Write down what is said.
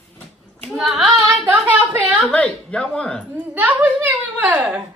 Nuh-uh, don't help him. Too late. You all won. That what you mean we won?